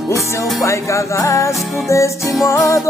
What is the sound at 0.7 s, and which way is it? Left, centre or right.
Music, left.